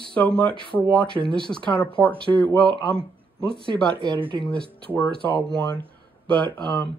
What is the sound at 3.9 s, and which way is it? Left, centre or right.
Speech, right.